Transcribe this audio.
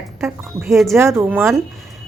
একটা ভেজা রুমাল।